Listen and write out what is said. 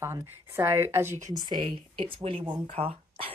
Fun. So as you can see, it's Willy Wonka.